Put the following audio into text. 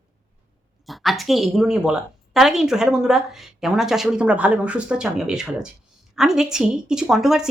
আজকে এগুলো নিয়ে বলা, তার আগে ইন্ট্রো। হ্যালো বন্ধুরা, কেমন আছো? আশা করি তোমরা ভালো এবং সুস্থ আছো। আমিও বেশ ভালো আছি। আমি দেখছি কিছু কন্ট্রোভার্সি।